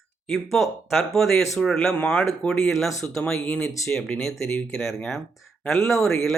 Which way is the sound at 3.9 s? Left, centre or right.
Left.